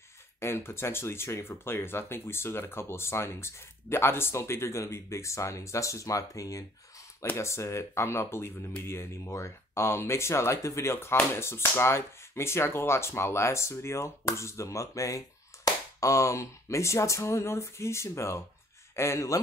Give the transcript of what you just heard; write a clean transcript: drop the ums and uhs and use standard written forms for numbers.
and potentially trading for players. I think we still got a couple of signings. I just don't think they're going to be big signings. That's just my opinion. Like I said, I'm not believing the media anymore. Make sure I like the video, comment, and subscribe. Make sure I go watch my last video, which is the mukbang. Make sure I turn on the notification bell. And let me